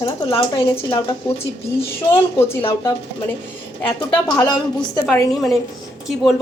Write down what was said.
না। তো লাউটা এনেছি, লাউটা কচি, ভীষণ কচি লাউটা, মানে এতটা ভালো আমি বুঝতে পারিনি, মানে কি বলবো।